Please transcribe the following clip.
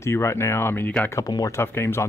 You right now? I mean, you got a couple more tough games on